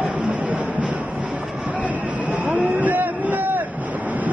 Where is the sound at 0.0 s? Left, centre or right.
Right.